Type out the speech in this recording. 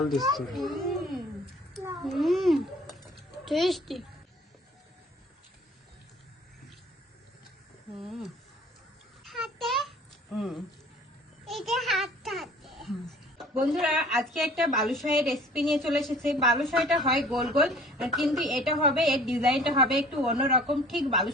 দিচ্ছে। টেস্টি। বন্ধুরা, আজকে একটা বালুশাহের রেসিপি নিয়ে চলে এসেছে। বালুশাহীটা হয় গোল গোল, কিন্তু এটা হবে, এর ডিজাইনটা হবে একটু অন্যরকম। ঠিক।